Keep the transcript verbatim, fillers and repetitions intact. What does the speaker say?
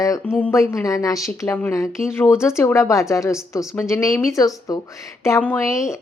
मुंबई म्हणा, नाशिकला म्हणा, की रोजच एवढा बाजार असतोच, म्हणजे नेहमीच असतो. त्यामुळे.